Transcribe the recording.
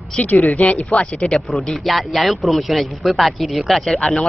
Si tu reviens, il faut acheter des produits. Il y a un promotionnel, vous pouvez partir, je crois que c'est à.